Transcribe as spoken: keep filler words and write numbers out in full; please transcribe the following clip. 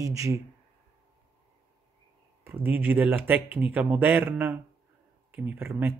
Prodigi della tecnica moderna che mi permettono.